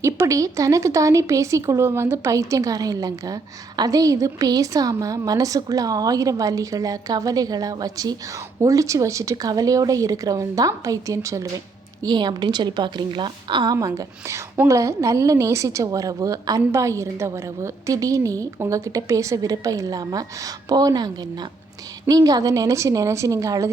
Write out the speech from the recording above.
இப்படி தனக்கு தானே பேசிக்கொள்வன் வந்து பைத்தியக்காரன் இல்லைங்க. அதே இது பேசாமல் மனசுக்குள்ளே ஆயிரம் வலிகளை கவலைகளை வச்சு ஒழிச்சு வச்சுட்டு கவலையோடு இருக்கிறவன் தான் பைத்தியம்னு சொல்லுவேன். ஏன் அப்படின்னு சொல்லி பார்க்குறீங்களா? ஆமாங்க, உங்களை நல்ல நேசித்த உறவு, அன்பாக இருந்த உறவு திடீர்னு உங்ககிட்ட பேச விருப்பம் இல்லாமல் போனாங்கன்னா நீங்கள் அதை நினச்சி நினச்சி நீங்கள் அழுது.